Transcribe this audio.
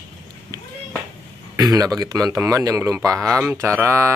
Nah, bagi teman-teman yang belum paham cara